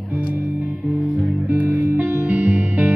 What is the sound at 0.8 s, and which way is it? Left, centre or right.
Music, right.